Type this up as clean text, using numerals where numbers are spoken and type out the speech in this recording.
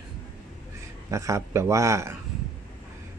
นะครับ แต่ว่า